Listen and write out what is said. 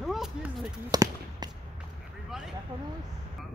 Who else uses the East? Everybody? Stephanos?